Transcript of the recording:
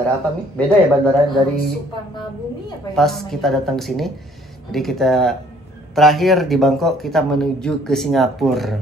Apa nih? Beda ya bandara dari Suvarnabhumi apa ya pas kita datang ke sini. Jadi kita terakhir di Bangkok kita menuju ke Singapura.